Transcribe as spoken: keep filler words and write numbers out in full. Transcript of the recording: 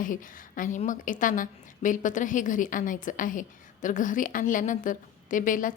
आहे आणि मग येताना बेलपत्र हे घरी आणायचं आहे. तर घरी आणल्यानंतर ते बेलाचं.